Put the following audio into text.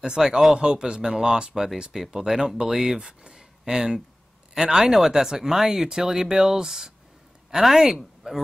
It's like all hope has been lost by these people. They don't believe, and I know what that's like. My utility bills, and I